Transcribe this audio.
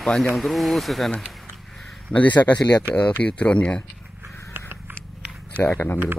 Panjang terus ke sana. Nanti saya kasih lihat view drone-nya. Saya akan ambil.